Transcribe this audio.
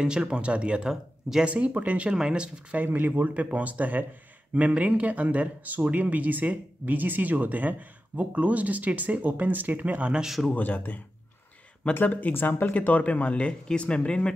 Potential पहुंचा दिया था। जैसे ही potential -55 millivolt पे पहुंचता है, मेम्ब्रेन के अंदर सोडियम VGC जो होते हैं वो क्लोज्ड स्टेट से ओपन स्टेट में आना शुरू हो जाते हैं। मतलब एग्जाम्पल के तौर पे मान ले कि इस मेम्ब्रेन में